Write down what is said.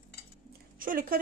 Şöyle kare